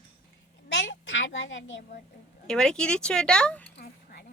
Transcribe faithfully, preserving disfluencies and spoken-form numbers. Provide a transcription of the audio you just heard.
এবারে তারপরে দেবো। এবারে কি দিচ্ছ এটা? তারপরে।